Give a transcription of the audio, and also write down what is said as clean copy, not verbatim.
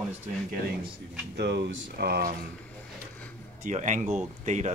Is doing getting those the angle data.